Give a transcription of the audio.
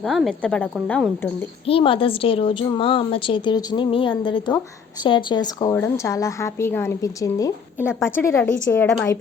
మెత్తబడకుండా ఉంటుంది. ఈ mothers day రోజు మా అమ్మ చేతి రుచిని మీ అందరితో షేర్ చేసుకోవడం చాలా హ్యాపీగా అనిపించింది. ఇలా పచ్చడి రెడీ చేయడం.